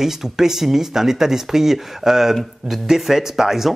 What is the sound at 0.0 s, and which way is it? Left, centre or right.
Speech, centre.